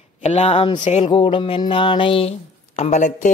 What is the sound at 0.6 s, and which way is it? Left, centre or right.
Music, left.